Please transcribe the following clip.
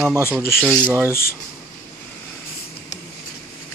I might as well just show you guys.